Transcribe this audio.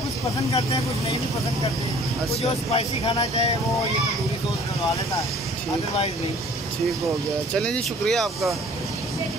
कुछ पसंद करते हैं, कुछ नहीं भी पसंद करते। कुछ जो स्पाइसी खाना चाहे वो ये तंदूरी सॉस मंगवा लेता है, अदरवाइज नहीं। ठीक हो गया, चलें जी, शुक्रिया आपका।